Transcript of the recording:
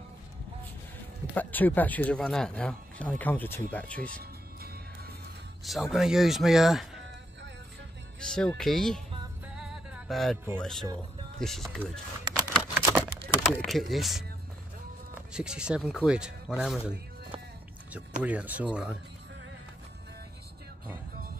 Two batteries have run out now. It only comes with two batteries. So I'm going to use my Silky Bad Boy saw. This is good. Good bit of kit this. 67 quid on Amazon. It's a brilliant saw though. Oh.